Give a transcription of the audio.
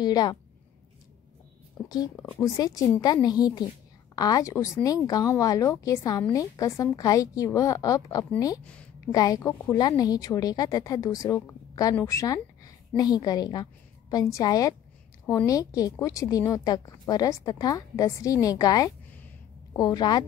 पीड़ा की उसे चिंता नहीं थी। आज उसने गांव वालों के सामने कसम खाई कि वह अब अपने गाय को खुला नहीं छोड़ेगा तथा दूसरों का नुकसान नहीं करेगा। पंचायत होने के कुछ दिनों तक परस तथा दसरी ने गाय को रात।